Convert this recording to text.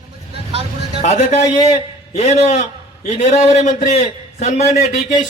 ಅದಕ್ಕಾಗಿ ಏನು ಈ ನೀರಾವರಿ ಮಂತ್ರಿ ಸನ್ಮಾನ್ಯ DK.